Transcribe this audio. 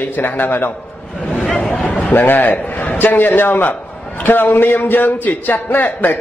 ឆ្នះហ្នឹងហើយនោះហ្នឹងហើយ។ អញ្ចឹងញាតិញោម ក្នុងនាមយើងជាចិត្តណាដែល